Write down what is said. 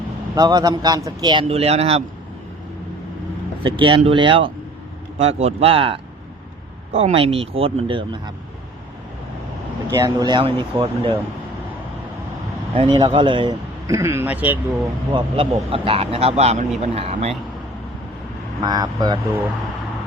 เราก็ทำการสแกนดูแล้วนะครับ สแกนดูแล้ว ปรากฏว่าก็ไม่มีโค้ดเหมือนเดิมนะครับ สแกนดูแล้วไม่มีโค้ดเหมือนเดิมอันนี้เราก็เลย มาเช็คดูพวกระบบอากาศนะครับ ว่ามันมีปัญหาไหม มาเปิดดู